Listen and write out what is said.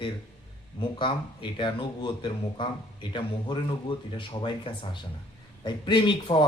মোকাম, এটা নবুয়তের মোকাম, এটা মোহরে নবুয়ত, এটা সবাই কাছে আসে না। তাই প্রেমিক পাওয়া।